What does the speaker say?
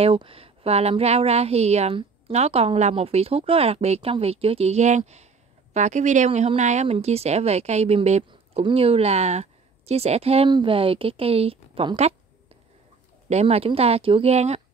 Và làm rau ra thì nó còn là một vị thuốc rất là đặc biệt trong việc chữa trị gan. Và cái video ngày hôm nay mình chia sẻ về cây bìm bịp cũng như là chia sẻ thêm về cái cây vọng cách để mà chúng ta chữa gan á.